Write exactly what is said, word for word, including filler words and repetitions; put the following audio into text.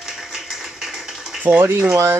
Forty-one.